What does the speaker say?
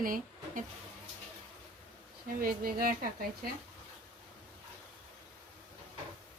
नाही, वेगवेगळ्या टाकायच्या.